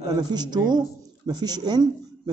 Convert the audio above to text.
يبقى مفيش to، مفيش in.